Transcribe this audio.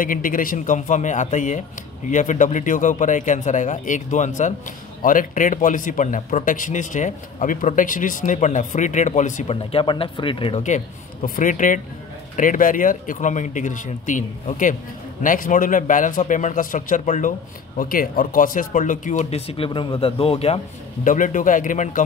Integration confirm है, आता ही है, या फिर WTO का ऊपर एक आंसर आएगा, एक दो आंसर। और एक ट्रेड पॉलिसी पढ़ना है, प्रोटेक्शनिस्ट है, अभी प्रोटेक्शनिस्ट नहीं पढ़ना है, free trade policy पढ़ना है। क्या पढ़ना है? Free trade. Okay, तो free trade, trade barrier, economic integration, तीन। Okay, next module में balance of payment का स्ट्रक्चर पढ़ लो। ओके, और कॉसेस पढ़ लो, क्यों और डिसइक्विलिब्रियम होता है, दो हो गया। WTO का एग्रीमेंट।